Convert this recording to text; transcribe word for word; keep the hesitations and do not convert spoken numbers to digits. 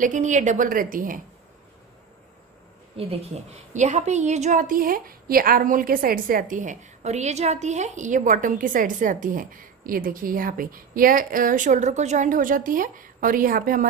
लेकिन ये डबल रहती है। ये देखिए यहाँ पे ये जो आती है ये आर्मोल के साइड से आती है और ये जो आती है ये बॉटम की साइड से आती है। ये देखिए यहाँ पे यह शोल्डर को जॉइंट हो जाती है और यहाँ पे हमारा।